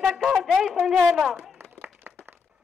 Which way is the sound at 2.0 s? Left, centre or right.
Right.